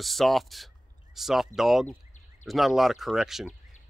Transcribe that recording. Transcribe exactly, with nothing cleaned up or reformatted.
Soft, soft dog. There's not a lot of correction.